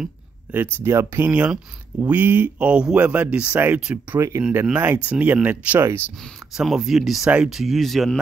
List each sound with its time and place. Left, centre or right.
0.5 s speech: right
5.8 s speech: right
6.5 s speech: centre
7.2 s speech: centre
7.5 s speech: centre